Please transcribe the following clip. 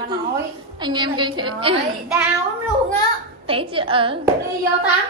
Anh em gây thế. Đau lắm luôn á. Té chưa? Đi vô tắm.